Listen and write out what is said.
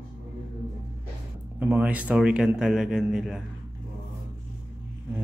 Ang mga historical talaga nila.